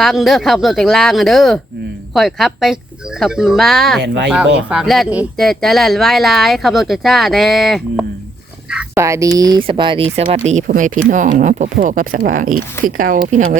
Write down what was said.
ฟังเด้อ ขับรถจากล่างอะเด้อ ค่อยขับไปขับมา แล่นไวบ่? แล่น จะแล่นไวหลาย ขับรถจะช้าแດ່. สบายดี สบายดี สวัสดีพ่อแม่พี่น้องเนาะ ພົບພໍ້ກັບສະຫວ່າງອີກຄືເກົ່າພີ່ນ້ອງເ